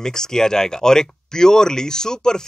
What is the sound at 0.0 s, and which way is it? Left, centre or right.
Speech, centre.